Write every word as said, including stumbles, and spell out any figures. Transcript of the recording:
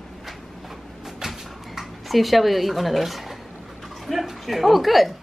See if Shelby will eat one of those. Yeah, she will. Oh, good.